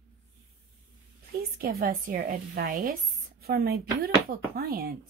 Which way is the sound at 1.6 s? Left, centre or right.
Right.